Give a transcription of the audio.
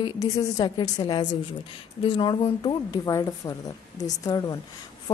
This is a jacket cell as usual. It is not going to divide further. This third one.